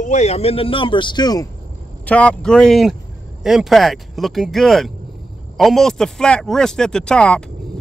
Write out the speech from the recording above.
Way, I'm in the numbers too. Top green impact, looking good. Almost a flat wrist at the top.